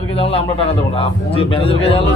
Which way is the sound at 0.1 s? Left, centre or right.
Left.